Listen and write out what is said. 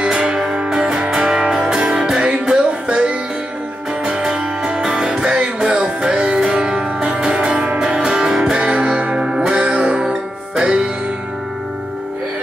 Pain will fade. Pain will fade. Pain will fade.